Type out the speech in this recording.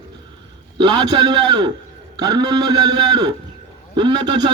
లా చదివాడు, కర్నూలులో చదివాడు. ఉన్నత.